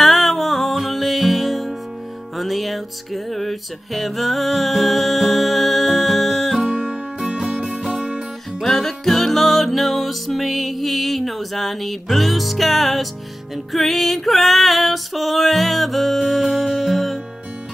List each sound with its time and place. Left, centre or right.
0.0 s music: centre
6.6 s music: centre
8.6 s music: centre